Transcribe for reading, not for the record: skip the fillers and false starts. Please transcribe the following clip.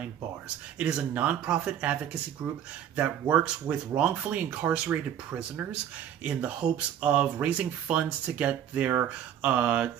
Bars. It is a nonprofit advocacy group that works with wrongfully incarcerated prisoners in the hopes of raising funds to get their